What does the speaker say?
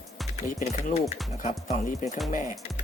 นี่เป็นเครื่องลูกนะครับ ฝั่งนี้เป็นเครื่องแม่